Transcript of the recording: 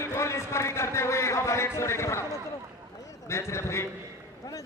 Goal scoring करते हुए यहाँ पर 1-0 के बाद मैच रेफरी।